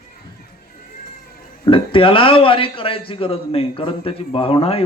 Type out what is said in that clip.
म्हणजे त्याला वारी करायची गरज नाही, कारण त्याची भावना.